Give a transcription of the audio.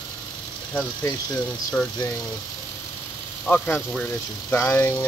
Hesitation, surging, all kinds of weird issues. Dying.